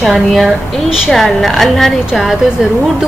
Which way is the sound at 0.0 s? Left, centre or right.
Centre.